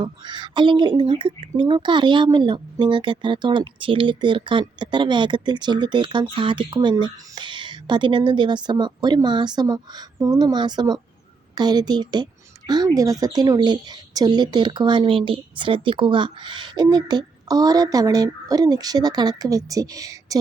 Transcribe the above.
അല്ലെങ്കിൽ നിങ്ങൾക്കറിയാമല്ലോ നിങ്ങൾക്ക് എത്രത്തോളം ചൊല്ലി തീർക്കാൻ, എത്ര വേഗത്തിൽ ചൊല്ലി തീർക്കാൻ സാധിക്കുമെന്ന്. 11 ദിവസമോ ഒരു മാസമോ 3 മാസമോ കരുതിയിട്ട് ആ ദിവസത്തിനുള്ളിൽ ചൊല്ലി തീർക്കുവാൻ വേണ്ടി ശ്രദ്ധിക്കുക. എന്നിട്ട് ഓരോ തവണയും ഒരു നിശ്ചിത കണക്ക് വെച്ച്.